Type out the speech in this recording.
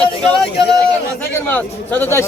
একের মাছ।